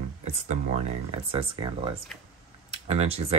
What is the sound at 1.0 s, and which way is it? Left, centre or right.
Speech, centre.